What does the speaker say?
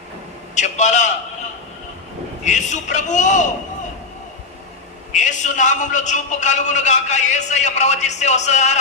చెప్పాలా? యేసు ప్రభువు, యేసు నామంలో చూపు కలుగును గాక. యేసయ్య ప్రవచిస్తే వస్తుందా?